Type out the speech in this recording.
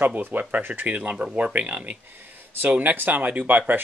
Trouble with wet pressure treated lumber warping on me. So next time I do buy pressure